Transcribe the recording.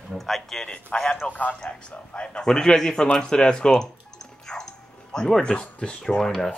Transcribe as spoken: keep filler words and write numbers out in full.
I get it. I have no contacts, though. I have no What did you guys eat for lunch today at school? You are just destroying that.